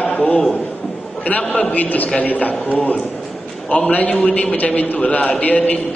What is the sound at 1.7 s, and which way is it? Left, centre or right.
A man's voice, left.